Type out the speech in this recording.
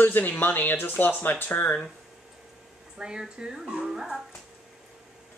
Lose any money, I just lost my turn. Player 2, you're up.